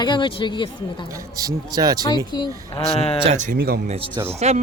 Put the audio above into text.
야경을 즐기겠습니다. 진짜 재미, 파이팅! 진짜 재미가 없네 진짜로.